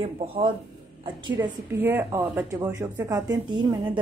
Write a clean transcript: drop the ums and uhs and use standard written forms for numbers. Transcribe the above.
ये बहुत अच्छी रेसिपी है और बच्चे बहुत शौक से खाते हैं। 3 मैंने।